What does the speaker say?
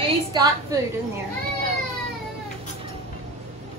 She's got food in there.